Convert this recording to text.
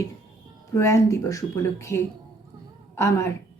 প্রয়াণ দিবস উপলক্ষে আমার।